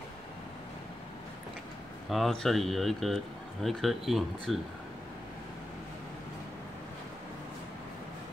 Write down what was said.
然后这里有一颗印字。